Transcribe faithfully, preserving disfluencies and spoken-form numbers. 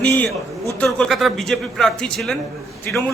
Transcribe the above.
উনি উত্তর কলকাতার বিজেপি প্রার্থী ছিলেন, তৃণমূল।